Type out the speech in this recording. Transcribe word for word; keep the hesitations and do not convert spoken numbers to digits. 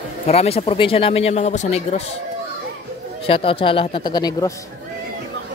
Marami sa probinsya namin yan mga boss, sa Negros. Shout out sa lahat ng taga Negros.